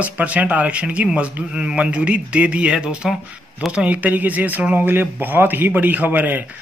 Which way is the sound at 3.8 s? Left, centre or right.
Right.